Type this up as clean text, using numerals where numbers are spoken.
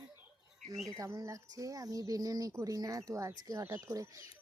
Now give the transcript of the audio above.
আমাকে কেমন লাগছে? আমি বিনুনি করি না, তো আজকে হঠাৎ করে।